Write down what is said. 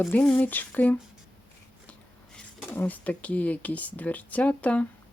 Годиннички. Ось такі якісь дверцята.